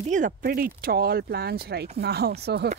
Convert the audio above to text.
These are pretty tall plants right now, so